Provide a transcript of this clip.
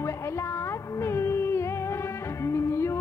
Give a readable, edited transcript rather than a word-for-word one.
وألعاب مية من يوم.